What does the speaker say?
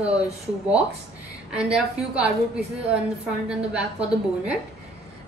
Shoebox, and there are a few cardboard pieces on the front and the back for the bonnet.